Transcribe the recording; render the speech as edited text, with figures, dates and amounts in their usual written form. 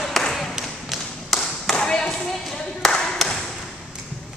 All right, y'all switch. The other group.